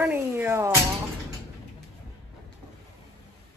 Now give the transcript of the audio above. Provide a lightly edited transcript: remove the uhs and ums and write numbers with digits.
Morning, y'all.